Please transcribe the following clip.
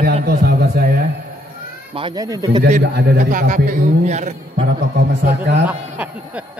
Rianto sahabat saya. Makanya ini kemudian juga ada dari KPU, para tokoh masyarakat.